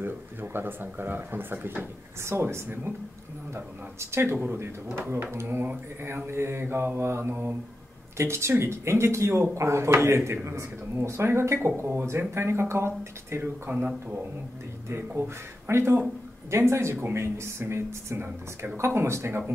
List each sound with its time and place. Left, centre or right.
0.0 s speech: right
4.0 s speech: right
5.3 s speech: right
13.7 s speech: right
14.9 s speech: right